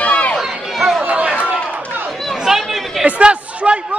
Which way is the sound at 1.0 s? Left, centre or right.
Right.